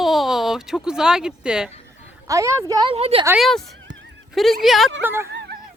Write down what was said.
Oo, çok uzağa gitti. Ayaz gel hadi Ayaz. Frisbee at bana.